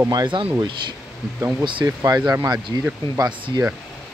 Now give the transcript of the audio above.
Mais à noite. Então você faz a armadilha com bacia.